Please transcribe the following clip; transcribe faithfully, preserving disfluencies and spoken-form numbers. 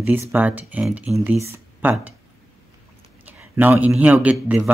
This part and in this part. Now in here we get the